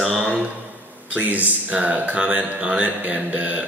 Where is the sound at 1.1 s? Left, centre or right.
Right.